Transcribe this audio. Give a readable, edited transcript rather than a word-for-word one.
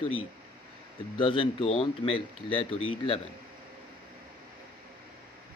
تريد. It doesn't want milk، لا تريد لبن.